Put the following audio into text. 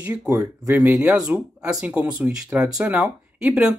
De cor vermelho e azul, assim como o Switch tradicional, e branco.